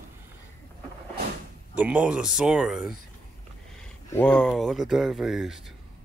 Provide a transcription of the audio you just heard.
The Mosasaurus. Wow, look at that face.